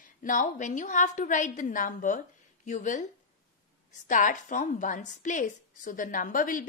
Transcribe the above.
Now when you have to write the number, you will start from ones place. So the number will